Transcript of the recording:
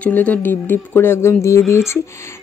চুলে তো deep deep করে একদম দিয়ে দিয়েছি।